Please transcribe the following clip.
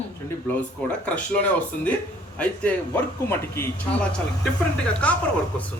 చూడండి, బ్లౌజ్ కూడా క్రష్ లోనే వస్తుంది. అయితే వర్క్ మటుకి చాలా చాలా డిఫరెంట్ గా కాపర్ వర్క్ వస్తుంది.